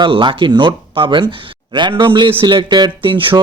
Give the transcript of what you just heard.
Lucky note পাবেন। Randomly selected 300।